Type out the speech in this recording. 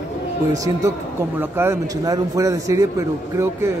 Pues siento, como lo acaba de mencionar, un fuera de serie, pero creo que